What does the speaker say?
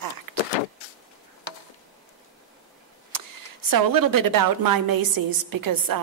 Act. So a little bit about MyMacy's, because